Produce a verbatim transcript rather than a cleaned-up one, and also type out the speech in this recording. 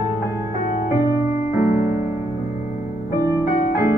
(no speech)